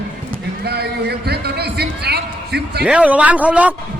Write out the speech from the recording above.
ยังได้อยู่ยังเพชรตอนนี้13 13 เร็วระวังเขาล็อก